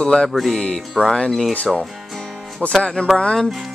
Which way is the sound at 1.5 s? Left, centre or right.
Left.